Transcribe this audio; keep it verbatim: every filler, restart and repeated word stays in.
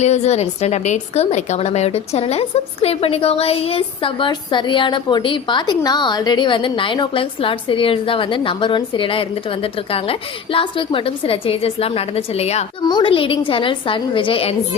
Exclusive instant அப்டேட்ஸ்க்கு மறக்காம நம்ம YouTube சேனலை சப்ஸ்கிரைப் பண்ணிக்கோங்க. எஸ், சபாஷ், சரியான போட்டி. பார்த்தீங்கன்னா ஆல்ரெடி வந்து nine o'clock slot serials தான் வந்து நம்பர் ஒன் சீரியலாக இருந்துட்டு வந்துட்டு இருக்காங்க. லாஸ்ட் வீக் மட்டும் சில சேஞ்சஸ்லாம் நடந்துச்சு இல்லையா? So, மூணு leading channel Sun, Vijay and.